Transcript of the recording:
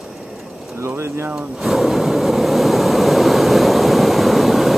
Lo vediamo.